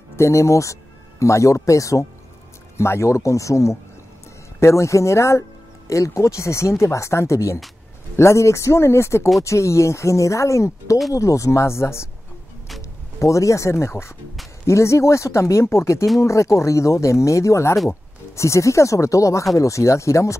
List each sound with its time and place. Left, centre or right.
0.1 s speech: left
2.8 s speech: left
13.2 s speech: left